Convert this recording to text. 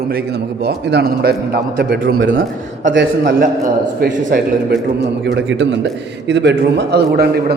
റൂമിലേക്ക് നമുക്ക് പോകാം. ഇതാണ് നമ്മുടെ രണ്ടാമത്തെ ബെഡ്റൂം വരുന്നത്. അത്യാവശ്യം നല്ല സ്പേഷ്യസ് ആയിട്ടുള്ളൊരു ബെഡ്റൂം നമുക്കിവിടെ കിട്ടുന്നുണ്ട്. ഇത് ബെഡ്റൂം. അതുകൂടാണ്ട് ഇവിടെ